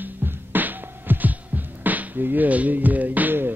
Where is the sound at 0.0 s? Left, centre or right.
Right.